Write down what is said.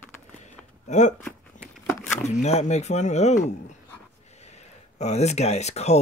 Oh, do not make fun of me. Oh, this guy is cold.